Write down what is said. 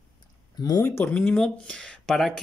Muy por mínimo para que